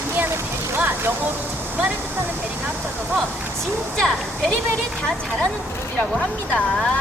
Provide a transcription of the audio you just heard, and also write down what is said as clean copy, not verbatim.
의미하는 very와 영어로 정말을 뜻하는 very가 합쳐져서 진짜 very very 다 잘하는 그룹이라고 합니다.